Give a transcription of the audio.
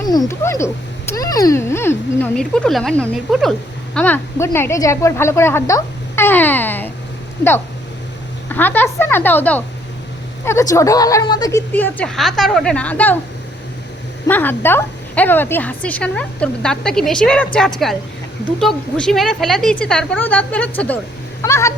নুনটু পুন্টু, ননির পুটুল, আমার ননির পুটুল। আমার good night. এই যে একবার ভালো করে হাত দাও। হ্যাঁ দাও, হাত আসছে না, দাও দাও। এত ছোটোবেলার মতো কীর্তি হচ্ছে, হাত আর ওঠে না। দাও মা, হাত দাও। এই বাবা, তুই হাসছিস কেন রে? তোর দাঁতটা কি বেশি বেরোচ্ছে আজকাল? দুটো ঘুষি মেরে ফেলে দিয়েছি, তারপরেও দাঁত বেরোচ্ছে তোর। আমার হাত।